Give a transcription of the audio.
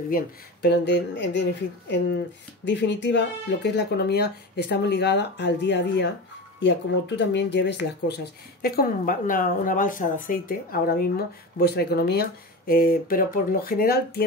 Bien, pero en definitiva, lo que es la economía está muy ligada al día a día y a cómo tú también lleves las cosas. Es como una balsa de aceite ahora mismo vuestra economía, pero por lo general tiende